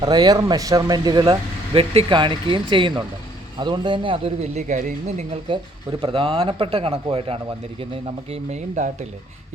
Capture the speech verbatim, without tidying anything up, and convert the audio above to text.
Rare മെഷർമെൻറ്റുകൾ വെട്ടിക്കാണിക്കുകയും ചെയ്യുന്നുണ്ട്. അതുകൊണ്ട് തന്നെ അതൊരു വലിയ കാര്യം. ഇന്ന് നിങ്ങൾക്ക് ഒരു പ്രധാനപ്പെട്ട കണക്കുമായിട്ടാണ് വന്നിരിക്കുന്നത്. നമുക്ക് ഈ മെയിൻ ഡാട്ടില്ലേ.